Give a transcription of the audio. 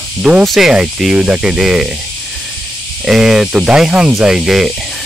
同性愛っていうだけで、大犯罪で。